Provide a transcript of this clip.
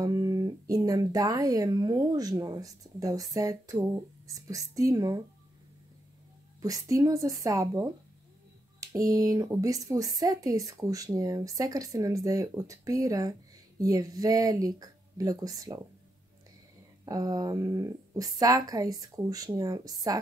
In nam daje možnost, da vse to spustimo, pustimo za sabo in v bistvu vse te izkušnje, vse, kar se nam zdaj odpira, je velik blagoslov. Vsaka izkušnja, vsak.